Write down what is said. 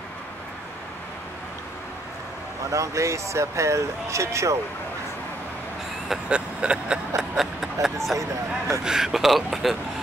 En anglais, s'appelle shit show. I had to say that. Well,